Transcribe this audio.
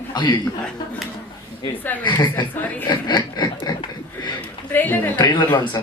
ಅಯ್ಯೋ. Sorry, trailer. Trailer launch sir.